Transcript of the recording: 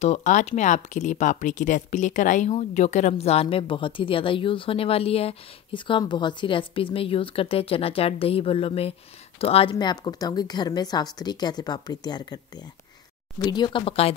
तो आज मैं आपके लिए पापड़ी की रेसिपी लेकर आई हूँ जो कि रमज़ान में बहुत ही ज़्यादा यूज़ होने वाली है। इसको हम बहुत सी रेसिपीज़ में यूज़ करते हैं, चना चाट, दही भल्लों में। तो आज मैं आपको बताऊंगी घर में साफ़ सुथरी कैसे पापड़ी तैयार करते हैं। वीडियो का बाकायदा।